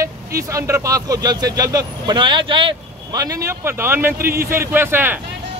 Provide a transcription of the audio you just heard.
इस अंडरपास को जल्द से जल्द बनाया जाए। माननीय प्रधानमंत्री जी से रिक्वेस्ट है।